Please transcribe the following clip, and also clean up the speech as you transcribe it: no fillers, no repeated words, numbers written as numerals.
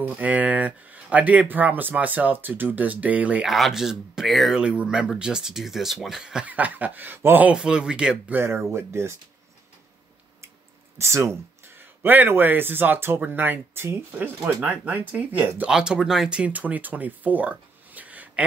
And I did promise myself to do this daily. I just barely remember just to do this one. Well, hopefully we get better with this soon. But anyways, it's October 19th. Is what, 19th? Yeah, October 19th, 2024.